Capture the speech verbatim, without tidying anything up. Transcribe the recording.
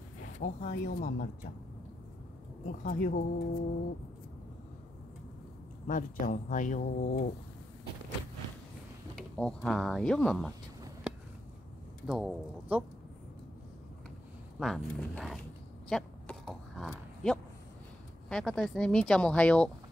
おはよう、まんまるちゃん。おはよう。まるちゃん、おはよう。おはよう、まんまるちゃん。どうぞ。まんまるちゃん、おはよう。早かったですね。みーちゃんもおはよう。